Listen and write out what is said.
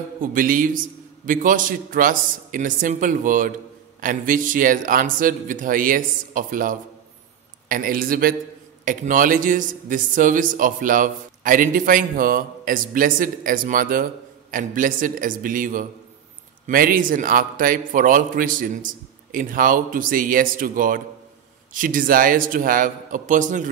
Who believes because she trusts in a simple word and which she has answered with her yes of love. And Elizabeth acknowledges this service of love, identifying her as blessed as mother and blessed as believer. Mary is an archetype for all Christians in how to say yes to God. She desires to have a personal